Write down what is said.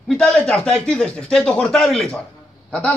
Μην τα λέτε αυτά, εκτίθεστε. Φταίει το χορτάρι, λέει τώρα. Κατάλαβες.